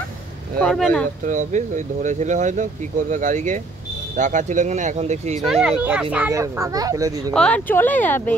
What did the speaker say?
করবে না। দপ্তরের অফিস ওই ধরেছিল হয়তো, কি করবে গাড়িকে রাখা ছিল এখানে, এখন দেখছি ইদানিং ওই কদিন আগে ফেলে দিয়েছে। ও চলে যাবে।